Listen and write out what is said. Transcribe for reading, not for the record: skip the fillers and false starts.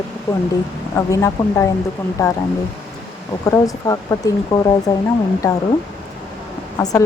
చెప్పుకోండి, వినకుండా ఎందుకుంటారండి? ఒకరోజు కాకపోతే ఇంకో రోజైనా వింటారు. అసలు.